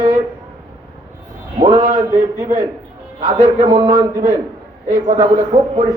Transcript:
মনোনয়ন দিবেন, তাদেরকে মনোনয়ন দিবেন, এই কথাগুলো খুব পরিষ্কার।